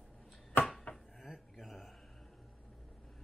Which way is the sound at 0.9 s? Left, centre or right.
Left.